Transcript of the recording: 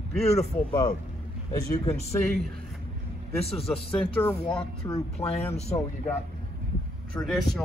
Beautiful boat. As you can see, this is a center walk-through plan, so you got traditional.